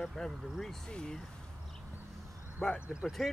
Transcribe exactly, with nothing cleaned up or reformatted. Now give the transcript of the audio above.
Up having to reseed. But the potato.